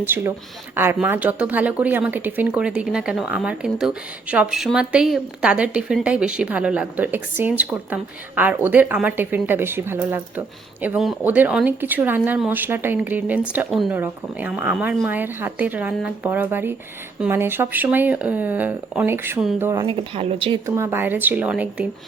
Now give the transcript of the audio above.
ছিল। আর মা যত ভালো করেই আমাকে টিফিন করে দিক না কেন, আমার কিন্তু সব সময়তেই তাদের টিফিনটাই বেশি ভালো লাগতো। এক্সচেঞ্জ করতাম, আর ওদের আমার টিফিনটা বেশি ভালো লাগতো। এবং ওদের অনেক কিছু রান্নার মশলাটা, ইনগ্রিডিয়েন্টসটা অন্যরকম। আমার মায়ের হাতের রান্না বরাবরই মানে সবসময় অনেক সুন্দর, অনেক ভালো। যেহেতু মা বাইরে ছিল অনেক দিন।